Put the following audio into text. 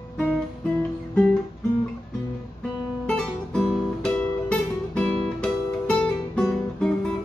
(no speech)